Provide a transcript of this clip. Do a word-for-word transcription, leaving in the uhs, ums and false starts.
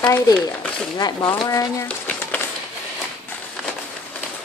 Tay để chỉnh lại bó hoa nha.